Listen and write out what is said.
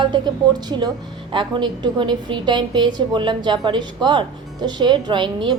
থেকে পড়ছিল, এখন একটুখানি ফ্রি টাইম পেয়েছে, বললাম যা পারিস কর, তো সে ড্রয়িং নিয়ে।